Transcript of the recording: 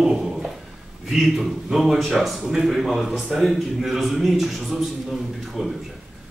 Нового вітру, нового часу. Вони приймали по старинки, не розуміючи, що зовсім нові підходи вже.